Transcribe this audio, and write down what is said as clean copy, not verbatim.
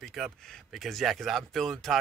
Speak up because I'm feeling